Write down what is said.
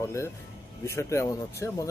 তাহলে বিষয়টা এমন হচ্ছে, মনে।